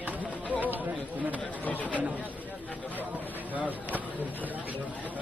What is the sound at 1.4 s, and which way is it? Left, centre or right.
Speech, left.